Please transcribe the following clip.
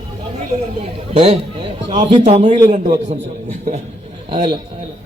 ഷാഫി തമിഴിൽ രണ്ട് വാക്ക് സംസാരിക്കും. അതല്ല.